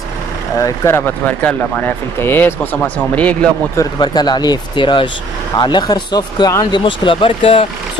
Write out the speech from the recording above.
الكرهبة تبارك الله معناها في الكياس، consommation مريقله، موتور تبارك الله عليه في tirage على الآخر، sauf que عندي مشكلة بركة.